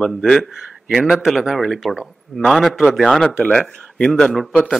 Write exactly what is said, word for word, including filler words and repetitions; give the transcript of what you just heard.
வந்து எண்ணத்துல தான் வெளிப்படும். நானற்ற தியானத்துல இந்த நுட்பத்தை.